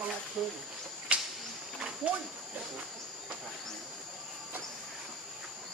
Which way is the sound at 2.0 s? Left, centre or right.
Right.